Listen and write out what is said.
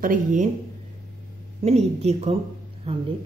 طريين من يديكم. هامليك.